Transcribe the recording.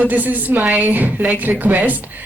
This is my like request.